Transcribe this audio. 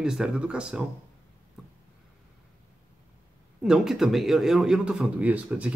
Ministério da Educação. Não que também, eu não estou falando isso para dizer que